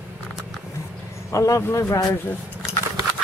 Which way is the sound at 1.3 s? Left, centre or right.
Left.